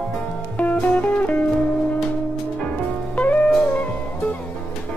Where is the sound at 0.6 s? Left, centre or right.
Left.